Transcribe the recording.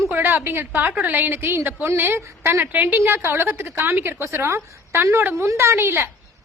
குருடா அப்படிங்கிற பாட்டோட லைனுக்கு இந்த பொண்ணு தன்னை ட்ரெண்டிங்கா உலகத்துக்கு காமிக்கிறக்கோசரம் தன்னோட முந்தானையில.